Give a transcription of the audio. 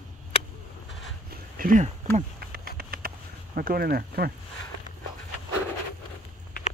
Come here. Come on. Not going in there. Come here.